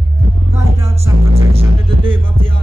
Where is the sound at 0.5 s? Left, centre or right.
Centre.